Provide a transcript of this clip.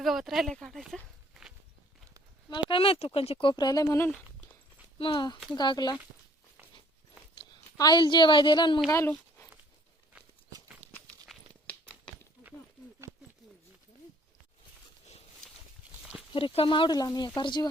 गवत राहिलंय काढायचं. मला काय माहित तुकांची कोप राहिलंय म्हणून मग गागला. आईल जेवाय दिला आणि मग आलो. रिकाम आवडला मी एकार जीव.